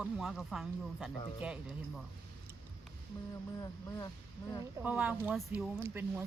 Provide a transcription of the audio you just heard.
หัวก็ฝังอยู่ ซั่นน่ะ ไปแกะอีกแล้วเห็นบ่ มือ มือ มือ มือ เพราะว่าหัวสิวมันเป็นหัว